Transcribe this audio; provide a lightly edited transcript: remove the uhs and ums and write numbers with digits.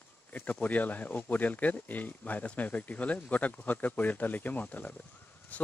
একটা परियाल है, वो परियाल के এই भाइरस में इफेक्टिव হলে গোটা घर के परियालটা लेके মরতে লাগবে।